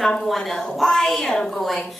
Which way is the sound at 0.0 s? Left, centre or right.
Centre.